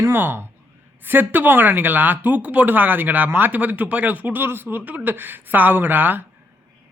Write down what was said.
என்னமோ செத்து போங்கடா நீங்களாம். தூக்கு போட்டு சாகாதீங்கடா. மாற்றி மாற்றி துப்பாக்கியில் சுட்டு சுட்டு சுட்டுக்கிட்டு சாவுங்கடா.